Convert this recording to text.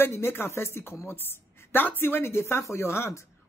When he make am first thing comot. That thing when he dey find for your hand.